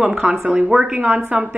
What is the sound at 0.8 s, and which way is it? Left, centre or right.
Speech, right.